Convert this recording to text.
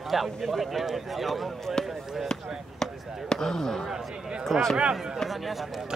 Ah, closer.